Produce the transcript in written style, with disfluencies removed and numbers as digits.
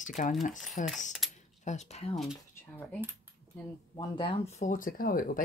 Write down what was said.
To go, and that's the first pound for charity. And one down, four to go it will be.